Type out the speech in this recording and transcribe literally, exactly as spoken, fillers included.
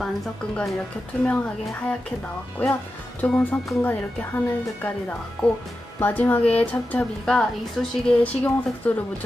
안 섞은 건 이렇게 투명하게 하얗게 나왔고요. 조금 섞은 건 이렇게 하늘 색깔이 나왔고, 마지막에 찹찹이가 이쑤시개에 식용색소를 묻혀.